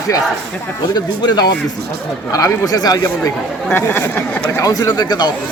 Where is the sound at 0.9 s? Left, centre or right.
Left.